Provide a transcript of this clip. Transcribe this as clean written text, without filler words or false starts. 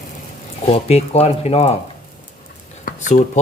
ขั่วพริกก่อนพี่น้อง สูตร